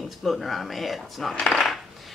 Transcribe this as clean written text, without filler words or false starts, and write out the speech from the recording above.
It's floating around in my head. It's not good.